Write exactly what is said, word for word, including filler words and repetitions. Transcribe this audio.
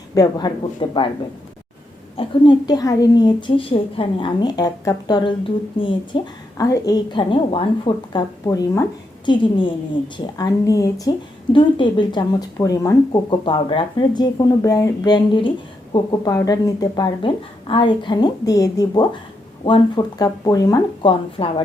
ব্যবহার করতে পারবেন। এখন একটি হাঁড়ি নিয়েছি, সেইখানে আমি এক কাপ তরল দুধ নিয়েছি আর এইখানে one fourth cup পরিমাণ চিনি নিয়ে নিয়েছি আর নিয়েছি দুই টেবিল চামচ পরিমাণ কোকো পাউডার। আপনারা যে কোনো ব্র্যান্ডেরই কোকো পাউডার নিতে পারবেন। আর এখানে দিয়ে দিব one fourth cup পরিমাণ কর্নফ্লাওয়ার।